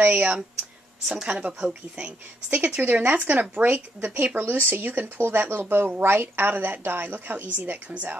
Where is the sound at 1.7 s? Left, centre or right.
Right.